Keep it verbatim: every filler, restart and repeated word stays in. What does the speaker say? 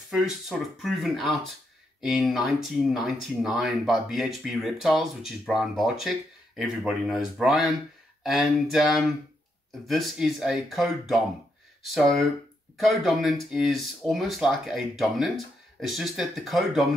First sort of proven out in nineteen ninety-nine by B H B Reptiles, which is Brian Barczyk. Everybody knows Brian. And um, this is a co-dom. So co-dominant is almost like a dominant. It's just that the co-dominant